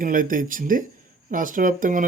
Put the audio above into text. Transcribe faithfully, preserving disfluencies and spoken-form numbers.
అయితే ఇచ్చింది. రాష్ట్ర వ్యాప్తంగా ఉన్న.